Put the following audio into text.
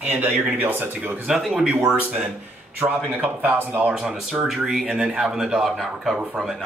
And you're going to be all set to go, because nothing would be worse than dropping a couple thousand dollars on a surgery and then having the dog not recover from it,